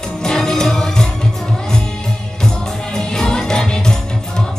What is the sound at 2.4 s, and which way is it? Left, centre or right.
Music, centre.